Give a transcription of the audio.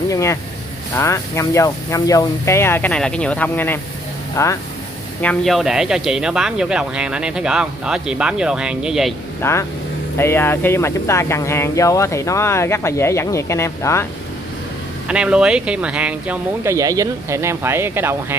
Vô nha. Đó, ngâm vô cái này là cái nhựa thông nha anh em. Đó, ngâm vô để cho chị nó bám vô cái đầu hàng này, anh em thấy rõ không? Đó, chị bám vô đầu hàng như gì. Đó, thì khi mà chúng ta cần hàng vô thì nó rất là dễ dẫn nhiệt anh em. Đó, anh em lưu ý khi mà hàng cho muốn cho dễ dính thì anh em phải cái đầu hàng.